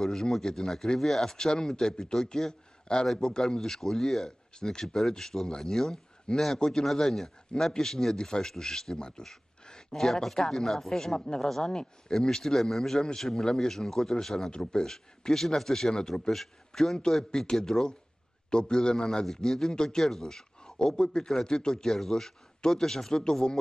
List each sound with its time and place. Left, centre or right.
0.0 s a man's voice: centre
8.9 s a man's voice: left
11.1 s a man's voice: centre
14.5 s a man's voice: left
14.8 s a man's voice: centre
16.3 s a man's voice: centre